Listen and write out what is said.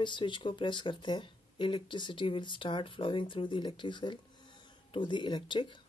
इस स्विच को press करते हैं, electricity will start flowing through the electric cell to the electric.